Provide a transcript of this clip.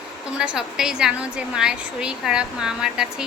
তোমরা সবটাই জানো যে মায়ের শরীর খারাপ, মা আমার কাছেই।